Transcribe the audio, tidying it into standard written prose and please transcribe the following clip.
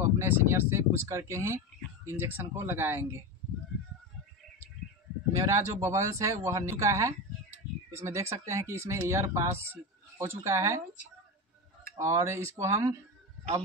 अपने सीनियर से पूछ करके ही इंजेक्शन को लगाएंगे। मेरा जो बबल्स है वह चुका है, इसमें देख सकते हैं कि इसमें एयर पास हो चुका है और इसको हम अब।